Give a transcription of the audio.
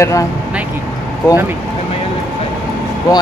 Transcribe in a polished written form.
Nike. Kung Kami. Kung.